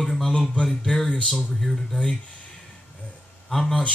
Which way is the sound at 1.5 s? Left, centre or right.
Centre.